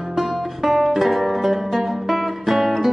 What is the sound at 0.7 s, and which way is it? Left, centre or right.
Music, centre.